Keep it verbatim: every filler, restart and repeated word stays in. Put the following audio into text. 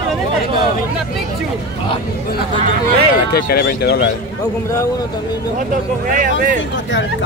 ¿Para qué querés veinte dólares? Voy a comprar uno también yo. Foto con ella, ve.